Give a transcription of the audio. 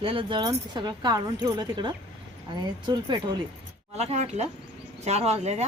आपल्याला जळण ते सगळं काढून ठेवलं तिकडं आणि चूल पेटवली. मला काय वाटलं 4 वाजले.